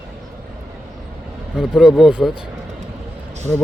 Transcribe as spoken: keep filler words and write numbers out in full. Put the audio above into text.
Mana Probofat.